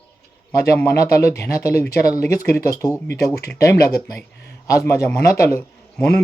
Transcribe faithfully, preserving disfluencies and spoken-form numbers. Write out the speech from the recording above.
माझ्या मनात आलं, ध्यानात आलं, विचारात आलं, लगेच करीत असतो मी. त्या गोष्टी टाईम लागत नाही. आज माझ्या मनात आलं म्हणून.